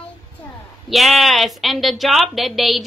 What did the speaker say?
Yes, and the job that they